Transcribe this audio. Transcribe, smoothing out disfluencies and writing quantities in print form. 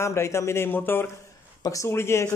Dají tam jiný motor. Pak jsou lidi jako